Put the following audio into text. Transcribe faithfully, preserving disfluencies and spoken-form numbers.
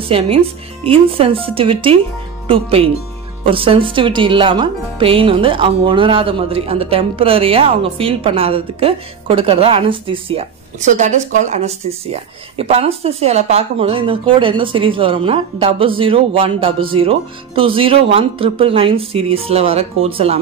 Means insensitivity to pain. ஒரு sensitivity இல்லாமல் pain வந்து அவங்க உணராத மாதிரி அந்த டெம்பரரியாக அவங்க ஃபீல் பண்ணாததுக்கு கொடுக்கறதா anaesthesia. So that is called anaesthesia. இப்போ அனஸ்தீசியாவில் பார்க்கும்போது இந்த கோடு எந்த சீரீஸில் வரும்னா double zero one double zero to zero one triple nine சீரீஸில் வர கோட்ஸ் எல்லாமே.